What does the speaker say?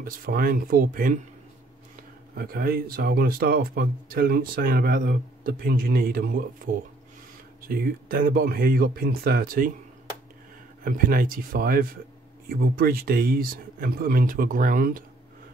It's fine, 4 pin. Okay, so I'm going to start off by saying about the pins you need and what for. So you down the bottom here you got pin 30 and pin 85. You will bridge these and put them into a ground.